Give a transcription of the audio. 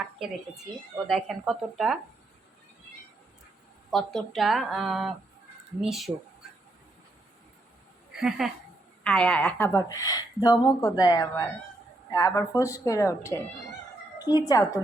আটকে রেখেছি। ও দেখেন কতটা কতটা মিশুক। আয় আয়, আবার ধমকও দেয়, আবার আবার ফোঁস করে ওঠে। কি চাও তুমি?